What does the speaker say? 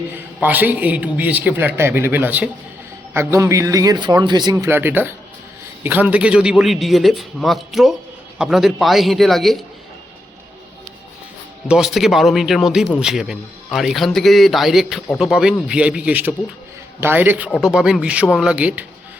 পাশেই এই 2 BHK ফ্ল্যাটটা অ্যাভেলেবেল আছে। একদম বিল্ডিংয়ের front facing flat এটা। এখান থেকে যদি বলি ডিএলএফ, মাত্র আপনাদের পায়ে হেঁটে লাগে 10 থেকে 12 মিনিটের মধ্যেই পৌঁছে যাবেন। আর এখান থেকে ডাইরেক্ট অটো পাবেন VIP Keshtopur, direct auto পাবেন বিশ্ববাংলা গেট।